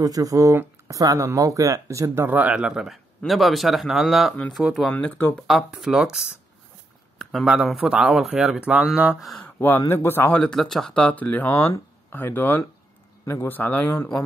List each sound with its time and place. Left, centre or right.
0.0 s speech: right
2.2 s speech: right
4.9 s speech: left
5.7 s speech: centre
7.4 s speech: centre
9.4 s speech: left
10.4 s speech: centre; by 12.6 s left
13.2 s a man's voice: left
13.5 s speech: left